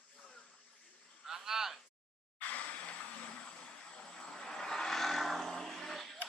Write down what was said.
Tangan.